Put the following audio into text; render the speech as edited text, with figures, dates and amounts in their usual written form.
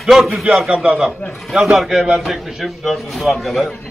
400 diyor arkamda adam. Yaz arkaya verecekmişim. 400 lira arkada.